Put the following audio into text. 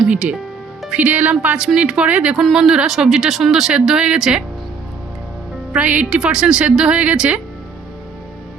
হিটে। ফিরে এলাম 5 মিনিট পরে। দেখুন বন্ধুরা, সবজিটা সুন্দর সেদ্ধ হয়ে গেছে, প্রায় 80% সেদ্ধ হয়ে গেছে।